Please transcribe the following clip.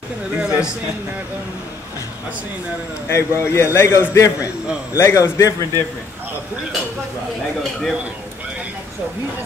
I seen that. Hey, bro, yeah, Lego's different. Lego's different. Lego's different. So he just.